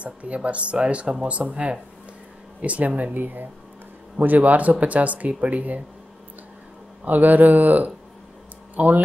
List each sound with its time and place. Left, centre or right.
0.0 s speech: right
7.1 s speech: right